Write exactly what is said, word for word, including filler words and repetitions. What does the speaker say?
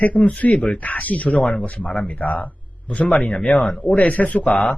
세금 수입을 다시 조정하는 것을 말합니다. 무슨 말이냐면 올해 세수가